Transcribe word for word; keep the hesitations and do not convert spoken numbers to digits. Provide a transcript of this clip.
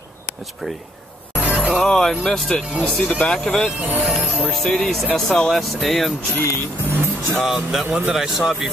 It's pretty. Oh, I missed it. Didn't you see the back of it? Mercedes S L S A M G. Um, that one that I saw before.